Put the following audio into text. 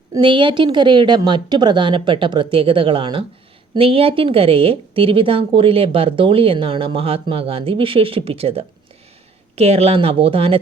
നെയ്യാറ്റിൻകരയുടെ മറ്റു പ്രധാനപ്പെട്ട പ്രത്യേകതകളാണ്: നെയ്യാറ്റിൻകരയെ തിരുവിതാംകൂറിലെ ബർദോളി എന്നാണ് മഹാത്മാഗാന്ധി വിശേഷിപ്പിച്ചത്. കേരള നവോത്ഥാന.